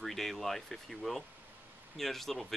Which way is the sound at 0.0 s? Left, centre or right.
Centre.